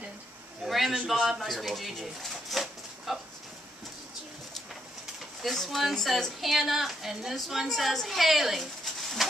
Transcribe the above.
Graham and Bob must be Gigi. Oh. This one says Hannah, and this one says Haley.